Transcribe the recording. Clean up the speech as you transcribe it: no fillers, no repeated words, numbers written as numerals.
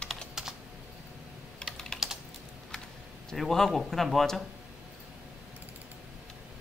자, 이거 하고 그 다음 뭐 하죠?